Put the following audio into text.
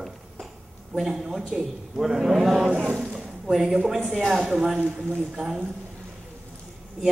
Buenas noches. Buenas noches. Bueno, yo comencé a tomar Comunical. Y